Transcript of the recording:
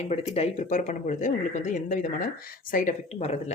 பயன்படுத்தி tie prepare பண்ணும்பொழுது உங்களுக்கு வந்து எந்த விதமான சைடு எஃபெக்ட்டும் வரதில்லை.